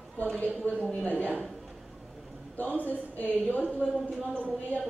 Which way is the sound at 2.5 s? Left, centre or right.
Left.